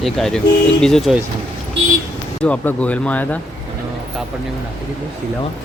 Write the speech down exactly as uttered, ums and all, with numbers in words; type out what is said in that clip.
એક આવ્યો, એક બીજો ચોઈસ. જો આપણે ગોહેલમાં આવ્યા હતા અને કાપડને એવું નાખી દીધું સિલાવા.